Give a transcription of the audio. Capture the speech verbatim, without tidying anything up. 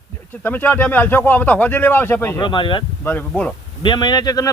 તમે ચાર ટાઈમે હાલશો કહો, અમે તો હોજે લેવા આવશે પૈસા. સાંભળો મારી વાત. બરાબર, બોલો. બે મહિના છે તમને.